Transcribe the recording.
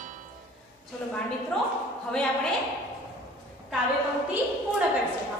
ચલો બાળ મિત્રો, હવે આપણે કાવ્ય પંક્તિ પૂર્ણ કરીશું.